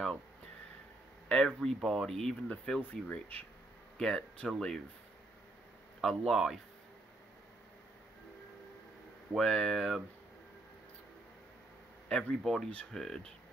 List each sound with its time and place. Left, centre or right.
1.3 s speech: centre
4.0 s speech: centre
5.9 s speech: centre
9.4 s speech: centre
12.1 s speech: centre